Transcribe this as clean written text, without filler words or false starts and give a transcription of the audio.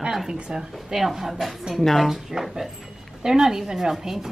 I don't think so. They don't have that same texture, but they're not even real paintings.